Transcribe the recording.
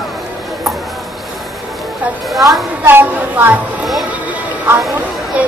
Chaturanga માટે.